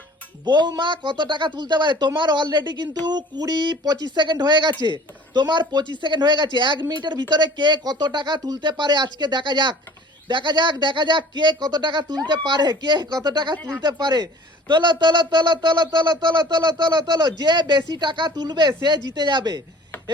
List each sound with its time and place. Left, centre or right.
0.4 s speech: right
18.3 s speech: right